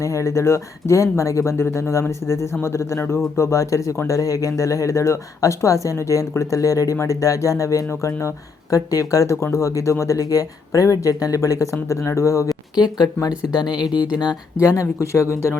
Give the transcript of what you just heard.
ಹೇಳಿದಳು. ಜಯಂತ್ ಮನೆಗೆ ಬಂದಿರುವುದನ್ನು ಗಮನಿಸಿದಂತೆ ಸಮುದ್ರದ ನಡುವೆ ಹುಟ್ಟುಹಬ್ಬ ಆಚರಿಸಿಕೊಂಡರೆ ಹೇಗೆ ಎಂದೆಲ್ಲ ಹೇಳಿದಳು. ಅಷ್ಟು ಆಸೆಯನ್ನು ಜಯಂತ್ ಕುಳಿತಲ್ಲೇ ರೆಡಿ ಮಾಡಿದ್ದ. ಜಾಹ್ನವಿಯನ್ನು ಕಣ್ಣು ಕಟ್ಟಿ ಕರೆದುಕೊಂಡು ಹೋಗಿದ್ದು ಮೊದಲಿಗೆ ಪ್ರೈವೇಟ್ ಜೆಟ್ನಲ್ಲಿ, ಬಳಿಕ ಸಮುದ್ರದ ನಡುವೆ ಹೋಗಿ ಕೇಕ್ ಕಟ್ ಮಾಡಿಸಿದ್ದಾನೆ. ಇಡೀ ದಿನ ಜಾಹ್ನವಿ ಖುಷಿಯಾಗುವಂತೆ.